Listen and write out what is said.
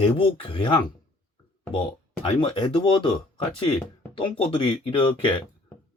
대부 교양 뭐 아니면 에드워드 같이 똥꼬들이 이렇게.